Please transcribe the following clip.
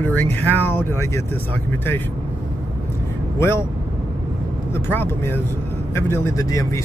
Wondering, how did I get this documentation? Well, the problem is, evidently the DMV